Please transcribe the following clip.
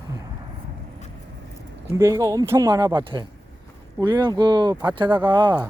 굼벵이가 엄청 많아, 밭에. 우리는 그 밭에다가.